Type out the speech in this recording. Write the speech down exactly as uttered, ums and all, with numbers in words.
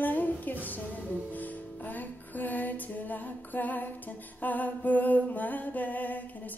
Like kissing. I cried till I cracked and I broke my back, and it's